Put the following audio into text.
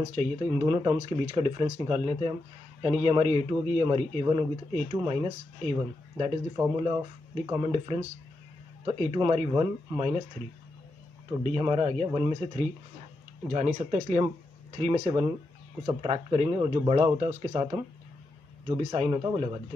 चाहिए, तो इन दोनों टर्म्स के बीच का डिफरेंस निकाल लेते हैं हम, यानी ये हमारी a2 होगी, ये हमारी a1 होगी, तो a2 minus a1, that is the formula of the common difference। तो a2 हमारी 1 माइनस 3, तो d हमारा आ गया 1 में से 3 जा नहीं सकता, इसलिए हम 3 में से 1 को सब्ट्रैक्ट करेंगे और जो बड़ा होता है उसके साथ हम जो भी साइन होता है वो लगा देते हैं।